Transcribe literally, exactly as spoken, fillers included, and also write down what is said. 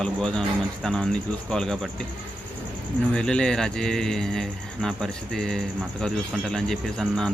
భోజనాలు, మంచితనం అన్నీ చూసుకోవాలి కాబట్టి నువ్వు వెళ్ళలే రాజీ, నా పరిస్థితి మా అత్తగారు చూసుకుంటారు అని చెప్పేసి అన్న.